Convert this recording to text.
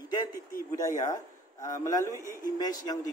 Identiti budaya melalui imej yang.